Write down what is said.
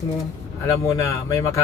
Mo, alam mo na may.